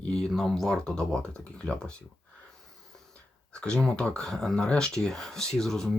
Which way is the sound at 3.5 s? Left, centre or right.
Centre.